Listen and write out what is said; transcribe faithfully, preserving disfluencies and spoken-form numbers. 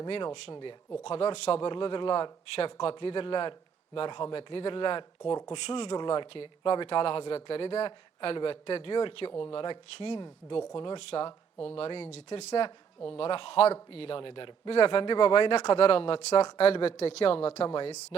Emin olsun diye. O kadar sabırlıdırlar, şefkatlidirler, merhametlidirler, korkusuzdurlar ki Rabbi Teala Hazretleri de elbette diyor ki onlara kim dokunursa, onları incitirse onlara harp ilan ederim. Biz Efendi Baba'yı ne kadar anlatsak elbette ki anlatamayız.